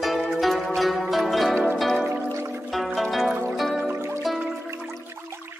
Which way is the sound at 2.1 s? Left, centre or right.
Right.